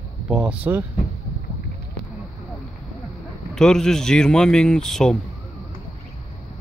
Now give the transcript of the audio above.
Баасы 420 000 сом.